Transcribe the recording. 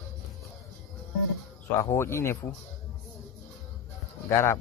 So a hoƴine fuu gara.